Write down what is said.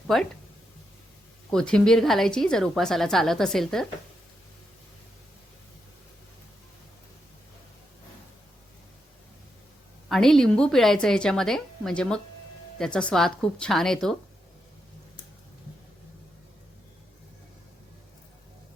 पट कोथिंबीर घालायची जर उपासाला चालत असेल तर. आणि लिंबू पिळायचं ह्याच्यामध्ये, म्हणजे मग त्याचा स्वाद खूप छान येतो.